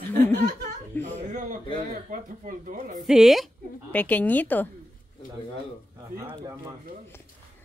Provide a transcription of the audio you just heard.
Los que 4 por dólar. Sí, pequeñito. El regalo. Ajá, le ama.